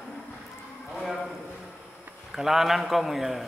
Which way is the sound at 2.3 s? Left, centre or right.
Centre.